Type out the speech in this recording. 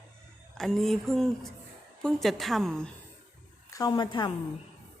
อันนี้เพิ่งจะทำ เข้ามาทำ